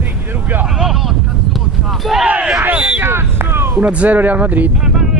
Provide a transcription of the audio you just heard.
1-0 Real Madrid.